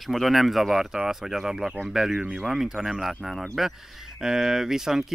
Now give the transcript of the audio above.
Módon nem zavarta az, hogy az ablakon belül mi van, mintha nem látnának be. Viszont.